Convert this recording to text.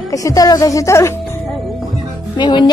ꯀꯩꯁꯨ ꯇꯧꯔꯣ, ꯀꯩꯁꯨ ꯇꯧꯔꯣ꯫ ꯃꯤꯍꯨꯟ꯫